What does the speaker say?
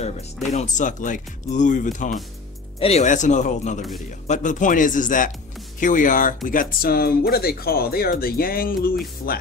Service. They don't suck like Louis Vuitton. Anyway, that's another whole another video. But the point is that here we are. We got some, what are they called? They are the Yangluis Flat.